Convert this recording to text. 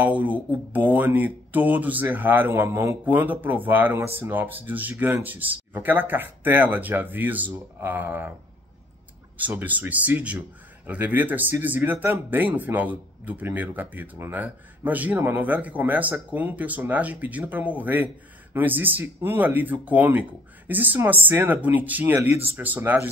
O Boni, todos erraram a mão quando aprovaram a sinopse dos Gigantes. Aquela cartela de aviso sobre suicídio, ela deveria ter sido exibida também no final do primeiro capítulo, né? Imagina uma novela que começa com um personagem pedindo para morrer. Não existe um alívio cômico. Existe uma cena bonitinha ali dos personagens.